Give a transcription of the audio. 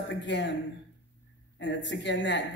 Again, and it's again that